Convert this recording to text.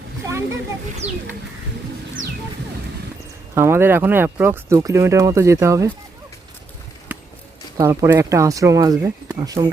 আমাদের এখনও approx 2 kilometre মতো যেতে হবে, তারপরে একটা আশ্রম আসবে। আশ্রমটা।